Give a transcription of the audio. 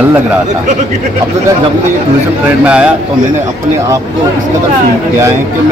लग रहा था। अब तो जब मैं ये टूरिज्म ट्रेड में आया तो मैंने अपने आप को इस कदर फील किया है कि।